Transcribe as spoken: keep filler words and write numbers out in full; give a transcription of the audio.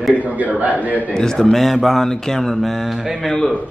Come get a wrap and everything. It's the man behind the camera, man. Hey, man, look.